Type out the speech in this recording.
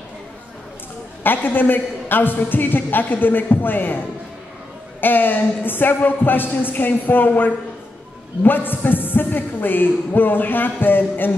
Our strategic academic plan. And several questions came forward. What specifically will happen in